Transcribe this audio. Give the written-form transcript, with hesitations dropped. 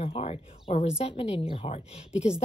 Heart or resentment in your heart, because